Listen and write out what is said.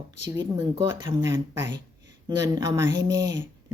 ชีวิตมึงก็ทำงานไป เงินเอามาให้แม่